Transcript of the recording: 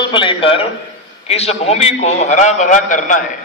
लेकर इस भूमि को हरा भरा करना है।